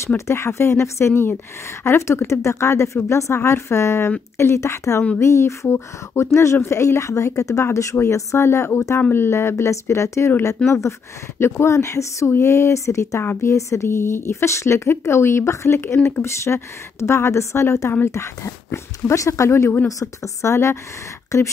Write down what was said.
مرتاحة فيها نفسانيا. عرفتوا كنت تبدا قاعدة في بلاصة عارفه اللي تحتها نظيف وتنجم في اي لحظة هيك تبعد شوية الصاله وتعمل بال aspirateur ولا تنظف ال coin، نحسو ياسر يتعب، ياسر يفشلك هكا ويبخلك انك باش تبعد الصاله وتعمل تحتها. برشا قالوا لي وين وصلت في الصاله قريب.